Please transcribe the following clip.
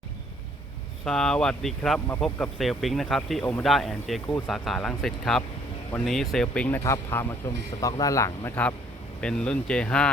สวัสดีครับ มาพบกับเซลปิงนะครับที่โอมาด้าแอนเจกู้สาขารังสิตครับ วันนี้เซลปิงนะครับพามาชมสต็อกด้านหลังนะครับ เป็นรุ่น J5